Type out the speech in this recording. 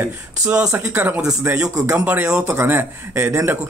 ツアー先からもですね、よく頑張れよとかね、連絡。